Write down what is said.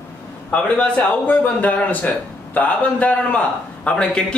આપણી પાસે આવું કોઈ બંધારણ છે, તો આ બંધારણમાં આપણે કેટલી